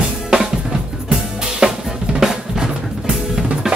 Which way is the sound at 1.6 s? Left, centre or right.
Right.